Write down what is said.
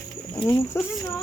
Sus.